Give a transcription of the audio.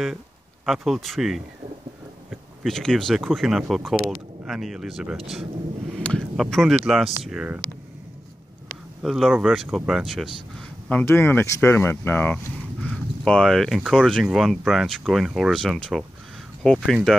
Apple tree, which gives a cooking apple called Annie Elizabeth. I pruned it last year. There's a lot of vertical branches. I'm doing an experiment now by encouraging one branch going horizontal, hoping that